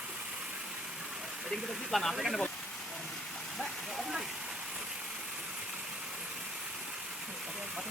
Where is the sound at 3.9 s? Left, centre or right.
Centre.